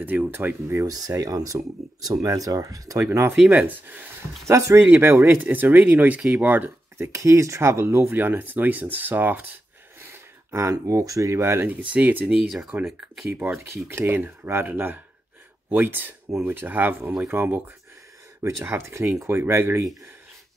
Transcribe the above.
To do typing reviews, say, on something else or typing off emails. So that's really about it. It's a really nice keyboard. The keys travel lovely on it. It's nice and soft and works really well. And you can see it's an easier kind of keyboard to keep clean rather than a white one which I have on my Chromebook, which I have to clean quite regularly.